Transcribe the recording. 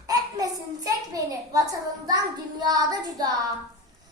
Etmesin tek beni vatanımdan dünyada cüda.